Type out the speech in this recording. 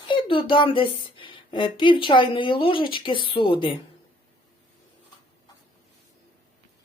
І додам десь пів чайної ложечки соди.